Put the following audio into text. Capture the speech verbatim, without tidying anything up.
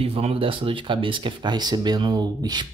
Privando dessa dor de cabeça que é ficar recebendo.